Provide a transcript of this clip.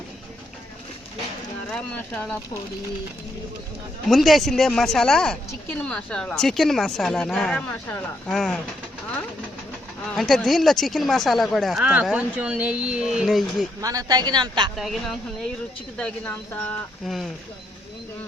గరం మసాలా పొడి. ముందేసిందే masala? Chicken masala. Chicken మసాలానా? Garam masala. ఆ. ఆ? అంటే దీనిలో చికెన్ మసాలా కూడా వేస్తారా? కొంచెం నెయ్యి. నెయ్యి. మనకు తగినంత. తగినంత నెయ్యి, రుచికి తగినంత.